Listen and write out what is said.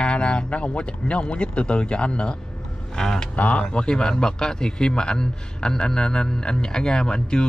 Ra, nó không có nhích từ từ cho anh nữa. Đó, và khi mà anh bật á thì khi mà anh nhả ga mà anh chưa.